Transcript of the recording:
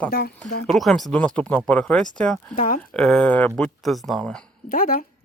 Так. Да. Рухаємося до наступного перехрестя. Да. Будьте з нами. Да.